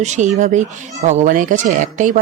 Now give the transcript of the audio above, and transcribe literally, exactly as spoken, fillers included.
সেইভাবেই ভগবানের কাছে একটাই।